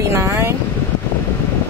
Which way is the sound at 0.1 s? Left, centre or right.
Right.